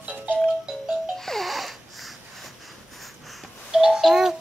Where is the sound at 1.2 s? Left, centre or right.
Centre.